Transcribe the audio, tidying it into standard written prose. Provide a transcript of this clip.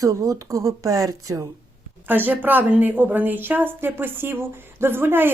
Солодкого перцю. Адже правильний обраний час для посіву дозволяє.